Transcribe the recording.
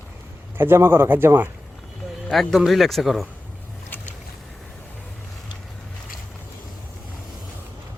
খাজামা করো, খাজামা একদম রিল্যাক্সে করো।